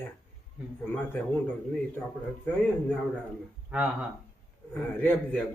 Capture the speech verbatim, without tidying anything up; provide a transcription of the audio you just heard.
માથે ઊંડો જ નહીં તો આપણે જોઈએ ને આવડામાં. હા હા. હા, રેપ જેબ.